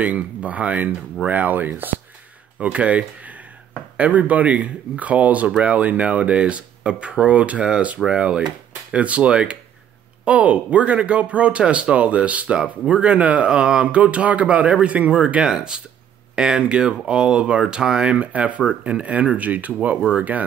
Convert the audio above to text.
Behind rallies, okay? Everybody calls a rally nowadays a protest rally. It's like, oh, we're going to go protest all this stuff. We're going to go talk about everything we're against and give all of our time, effort, and energy to what we're against.